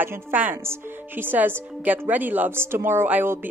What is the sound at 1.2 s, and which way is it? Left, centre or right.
A woman's voice, right.